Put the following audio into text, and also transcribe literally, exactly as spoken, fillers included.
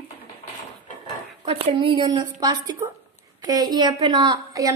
Qua c'è il Minion spastico che io appena.